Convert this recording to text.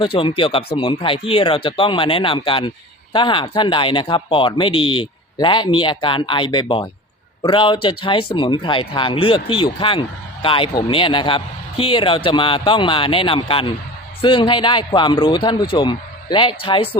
ผู้ชมเกี่ยวกับสมุนไพรที่เราจะต้องมาแนะนำกัน ถ้าหากท่านใดนะครับปอดไม่ดี และมีอาการไอบ่อยๆ เราจะใช้สมุนไพรทางเลือกที่อยู่ข้างกายผมเนี่ยนะครับ ที่เราจะมาต้องมาแนะนำกัน ซึ่งให้ได้ความรู้ท่านผู้ชม และใช้